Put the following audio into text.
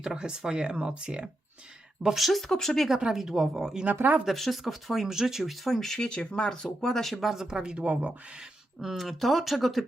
Trochę swoje emocje, bo wszystko przebiega prawidłowo i naprawdę wszystko w Twoim życiu i w Twoim świecie w marcu układa się bardzo prawidłowo. To, czego Ty